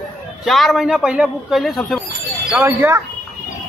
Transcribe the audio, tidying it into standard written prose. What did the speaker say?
4 महीना पहले बुक कर ले सबसे। का भैया?